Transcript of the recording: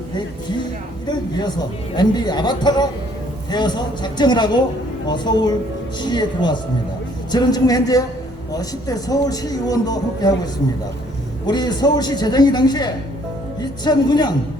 내 길을 이어서 MB 아바타가 되어서 작정을 하고 서울시에 들어왔습니다. 저는 지금 현재 10대 서울시의원도 함께하고 있습니다. 우리 서울시 재정이 당시에 2009년